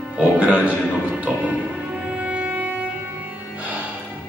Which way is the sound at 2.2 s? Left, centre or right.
Right.